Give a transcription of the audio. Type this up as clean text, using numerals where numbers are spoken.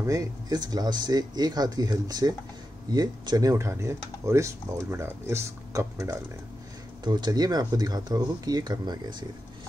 हमें इस ग्लास से एक हाथ की हेल्प से ये चने उठाने हैं और इस बाउल में डाल, इस कप में डालने हैं। तो चलिए मैं आपको दिखाता हूँ कि ये करना कैसे है।